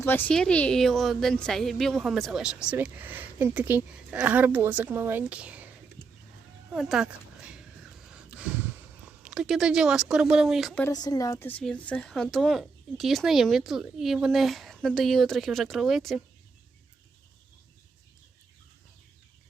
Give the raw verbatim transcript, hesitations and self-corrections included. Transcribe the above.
Два сірі і один цей. Білого ми залишимо собі. Він такий гарбузик маленький. Отак. Такі то діла, скоро будемо їх переселяти звідси. А то дійсно їм і, тут, і вони надоїли трохи вже кролиці.